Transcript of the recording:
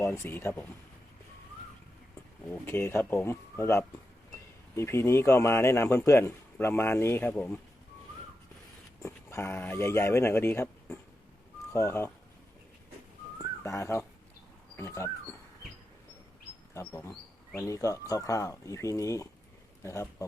บอนสีครับผม โอเคครับผมสำหรับ EP นี้ก็มาแนะนำเพื่อนๆประมาณนี้ครับผม ผ่าใหญ่ ๆ ไว้หน่อยก็ดีครับ ข้อเขา ตาเขา นะครับ ครับผม วันนี้ก็คร่าวๆ EP นี้ นะครับ